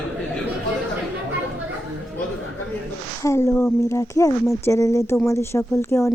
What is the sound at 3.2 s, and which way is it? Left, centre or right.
Speech, left.